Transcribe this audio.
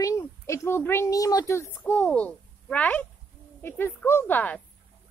It will bring Nemo to school, right? It's a school bus.